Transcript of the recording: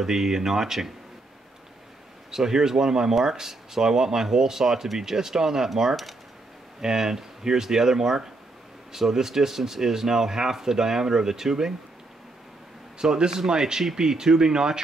The notching. So here's one of my marks. So I want my hole saw to be just on that mark, and here's the other mark. So this distance is now half the diameter of the tubing. So this is my cheapy tubing notcher.